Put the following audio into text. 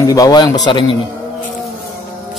Di bawah yang besar yang ini.